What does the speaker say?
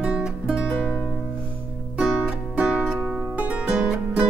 (no speech)